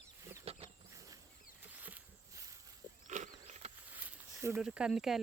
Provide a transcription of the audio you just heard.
చూడు కందికాయలు.